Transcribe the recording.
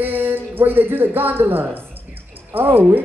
In where they do the gondolas. Oh, we